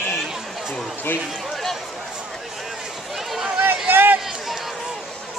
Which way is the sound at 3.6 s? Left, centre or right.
Right.